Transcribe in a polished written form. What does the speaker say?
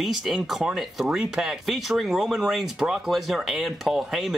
Beast Incarnate 3-pack featuring Roman Reigns, Brock Lesnar, and Paul Heyman.